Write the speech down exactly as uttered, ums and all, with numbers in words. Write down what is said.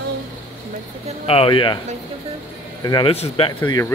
Mexican. Oh yeah. Mexican food. And now this is back to the